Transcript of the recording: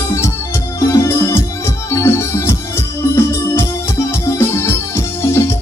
(no speech)